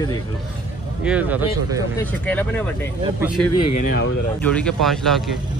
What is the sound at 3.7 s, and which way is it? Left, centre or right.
Speech, left.